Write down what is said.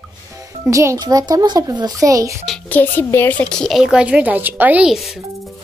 Gente, vou até mostrar pra vocês que esse berço aqui é igual de verdade. Olha isso.